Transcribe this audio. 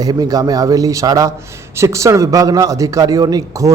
દહેમી ગામે આવેલી શાળા શિક્ષણ વિભાગના અધિકારીઓની ઘોર.